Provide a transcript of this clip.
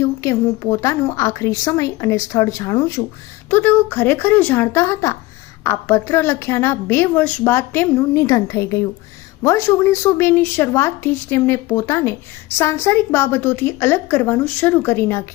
કે હું પોતાનો આખરી સમય અને સ્થળ જાણું છું, તો તેઓ ખરેખર જાણતા હતા. આ પત્ર લખ્યાના 2 વર્ષ બાદ તેમનું નિધન થઈ ગયું. વર્ષ 1902ની શરૂઆતથી જ તેમણે પોતાને સાંસારિક બાબતોથી અલગ કરવાનું શરૂ કરી નાખ્યું.